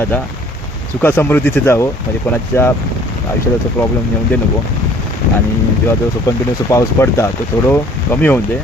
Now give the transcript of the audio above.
आता सुखा समृद्धीचे जावं, म्हणजे कोणाच्या आयुष्यात असं प्रॉब्लेम येऊन दे नको. आणि जेव्हा तो कंटिन्युअस पाऊस पडता तो थोडं कमी होऊन दे.